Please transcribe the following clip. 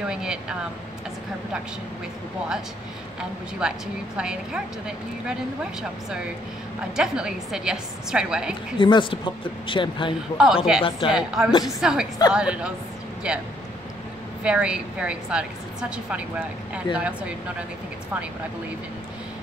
Doing it as a co-production with WAAT, and would you like to play the character that you read in the workshop? So I definitely said yes straight away. You must have popped the champagne bottle that day. Yeah. I was just so excited. I was, very, very excited because it's such a funny work, and I also not only think it's funny, but I believe in